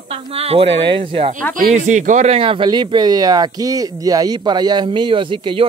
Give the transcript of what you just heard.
Por herencia. Y si corren a Felipe de aquí, de ahí para allá es mío, así que yo